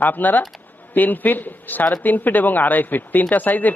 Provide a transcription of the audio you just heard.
আপনারা 3 fit, 3.5 fit এবং 2.5 fit তিনটা সাইজে।